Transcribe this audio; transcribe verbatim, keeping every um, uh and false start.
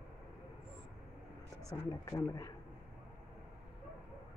Estos son la cámara.